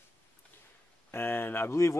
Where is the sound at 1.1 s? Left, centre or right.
Left.